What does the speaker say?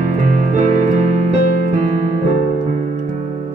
(no speech)